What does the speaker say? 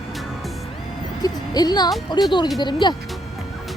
Git elini al. Oraya doğru gidelim gel.